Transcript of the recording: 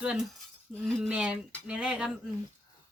ส่วนแม่แรกก็